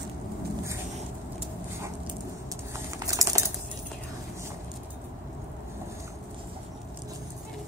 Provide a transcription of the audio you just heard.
(no speech)